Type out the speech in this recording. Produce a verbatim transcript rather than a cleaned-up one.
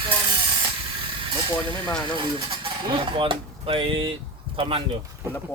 น้องปอนยังไม่มาน้องลืม ปอนไปทำมันอยู่ น้องป